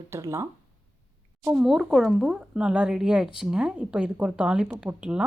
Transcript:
விட்டுடலாம். இப்போ மோர் குழம்பு நல்லா ரெடி ஆகிடுச்சுங்க. இப்போ இதுக்கு ஒரு தாளிப்பு போட்டுடலாம்.